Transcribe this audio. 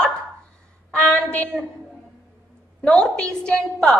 And in northeastern part.